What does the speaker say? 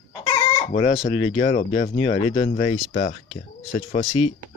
Voilà, salut les gars, alors bienvenue à l'Edenweiss Park. Cette fois-ci,